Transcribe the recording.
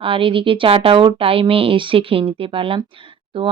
আর এদিকে চাটাও টাইমে এসে খেয়ে নিতে পারলাম। তো।